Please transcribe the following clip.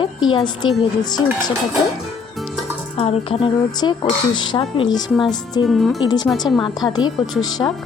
পেঁয়াজ দিয়ে ভেজেছি উচ্ছেটাকে। আর এখানে রয়েছে কচুর শাক, ইলিশ মাছ দিয়ে, ইলিশ মাছের মাথা দিয়ে কচুর শাক।